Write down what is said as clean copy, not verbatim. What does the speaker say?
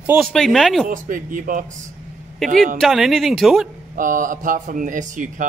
Four-speed manual. Four-speed gearbox. Have you done anything to it? Apart from the SUK.